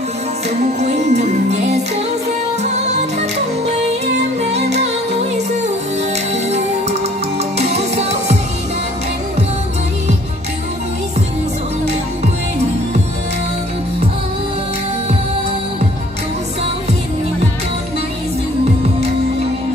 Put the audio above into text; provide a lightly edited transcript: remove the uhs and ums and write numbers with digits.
Sông cuối nằm nhẹ reo reo hát hát cùng bầy em bé vang núi rừng. Cô giáo dạy đàn em thơ ngây, yêu núi rừng ruộng nương quê hương. Cô giáo hiền như con nai rừng.